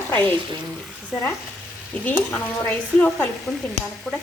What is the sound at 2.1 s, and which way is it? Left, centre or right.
Stir, left.